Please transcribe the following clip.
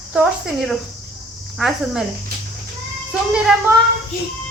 ತೋರಿಸ್ತೀನಿ ಇರು. ಆಸದ ಮೇಲೆ ಸುಮ್ಮನಿರಮ್ಮ.